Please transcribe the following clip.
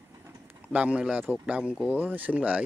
Đồng này là thuộc đồng của Xuân Lệ.